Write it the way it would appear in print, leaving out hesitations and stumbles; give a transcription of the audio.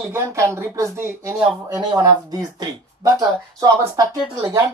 Ligand can replace the any one of these three. But so our spectator ligand.